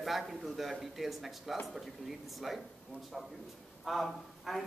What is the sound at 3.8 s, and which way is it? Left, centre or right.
Speech, centre.